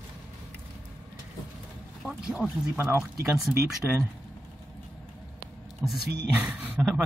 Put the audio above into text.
Und hier unten sieht man auch die ganzen Webstellen. Es ist wie, wenn man